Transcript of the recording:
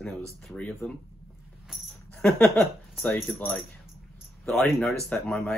And there was 3 of them. So you could like, but I didn't notice that my mate.